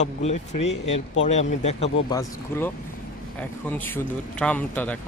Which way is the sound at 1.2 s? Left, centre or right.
Left.